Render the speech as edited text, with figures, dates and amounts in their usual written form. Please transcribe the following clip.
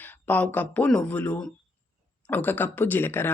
పావు కప్పు నువ్వులు, 1 కప్పు జీలకర్ర.